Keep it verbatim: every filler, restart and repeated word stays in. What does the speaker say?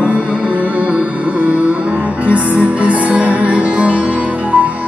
किस किस को।